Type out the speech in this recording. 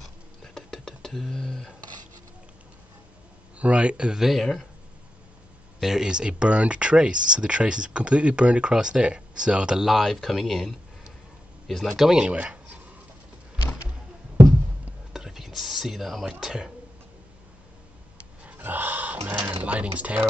Right there, there is a burned trace. So the trace is completely burned across there. So the live coming in is not going anywhere. I don't know if you can see that on my tear. Oh man, lighting's terrible.